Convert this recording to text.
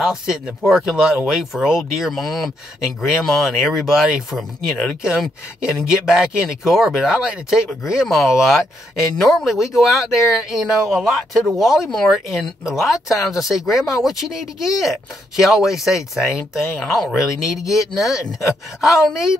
I'll sit in the parking lot and wait for old dear mom and grandma and everybody from, you know, to come and get back in the car. But I like to take my grandma a lot. And normally we go out there, you know, a lot to the Wally Mart. And a lot of times I say, Grandma, what you need to get? She always say the same thing. I don't really need to get nothing. I don't need